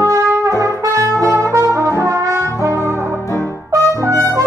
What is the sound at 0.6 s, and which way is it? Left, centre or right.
Brass instrument, right.